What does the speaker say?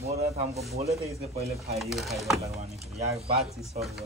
बोल रहा था हमको, बोले थे इसके पहले 5G fibre लगवाने के लिए, यार बातचीत सब हुआ।